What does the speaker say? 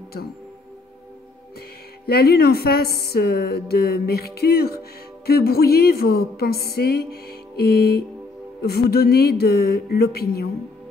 Temps. La Lune en face de Mercure peut brouiller vos pensées et vous donner de l'opinion.